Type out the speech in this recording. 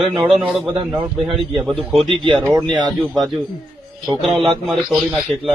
નળો નળો બધા નળ બેહાડી ગયા, બધું ખોદી ગયા. રોડની આજુબાજુ છોકરાઓ લાત મારે તોડી નાખે એટલા.